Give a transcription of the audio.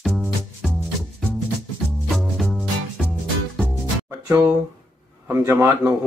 बच्चों, हम जमात 9।